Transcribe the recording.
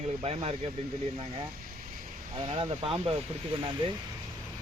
எங்களுக்கு பயமாக இருக்குது அப்படின்னு சொல்லியிருந்தாங்க. அதனால் அந்த பாம்பை பிடிச்சி கொண்டாந்து.